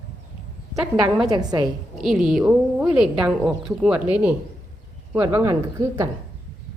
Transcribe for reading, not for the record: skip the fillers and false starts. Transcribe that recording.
จักดังมาจากไสอีหลีโอ้ยเลขดังออกทุกงวดเลยนี่ งวดบางหันก็คือกัน